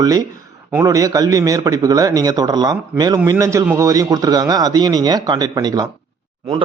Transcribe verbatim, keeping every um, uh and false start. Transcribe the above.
சொல்லி உங்களுடைய கல்வி மேற்படிப்புகளை நீங்கள் தொடரலாம். மேலும் மின்னஞ்சல் முகவரியும் கொடுத்துருக்காங்க, அதையும் நீங்கள் கான்டாக்ட் பண்ணிக்கலாம். மூன்று.